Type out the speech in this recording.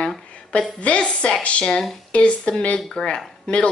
But this section is the middle ground.